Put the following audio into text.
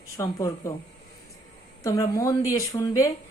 সম্পর্ক। তোমরা মন দিয়ে শুনবে।